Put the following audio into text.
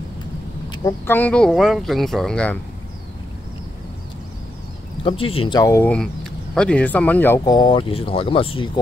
個羹都我覺得正常嘅。咁之前就睇電視新聞有個電視台咁啊試過。